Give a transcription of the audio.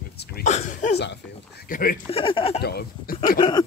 Screens, Satterfield, going, got him, got him.